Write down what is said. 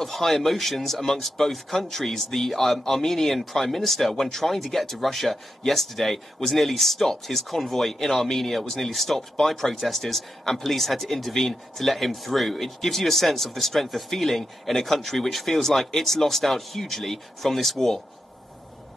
Of high emotions amongst both countries. The Armenian Prime Minister, when trying to get to Russia yesterday, was nearly stopped. His convoy in Armenia was nearly stopped by protesters, and police had to intervene to let him through. It gives you a sense of the strength of feeling in a country which feels like it's lost out hugely from this war.